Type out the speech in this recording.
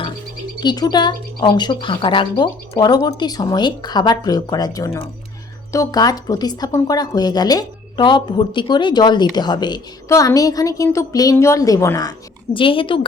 কিছুটা অংশ ফাঁকা রাখবো পরবর্তী সময়ে খাবার প্রয়োগ করার জন্য। তো গাছ প্রতিস্থাপন করা হয়ে গেলে টব ভর্তি করে জল দিতে হবে। তো আমি এখানে কিন্তু প্লেন জল দেব না, যেহেতু।